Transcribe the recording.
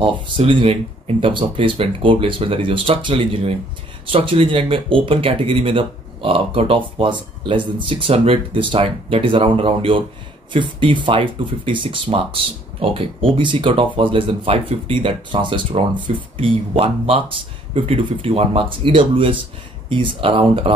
Of civil engineering in terms of placement, core placement, that is your structural engineering. Structural engineering mein open category mein the cutoff was less than 600 this time, that is around your 55 to 56 marks. Okay, OBC cutoff was less than 550, that translates to around 51 marks, 50 to 51 marks. EWS is around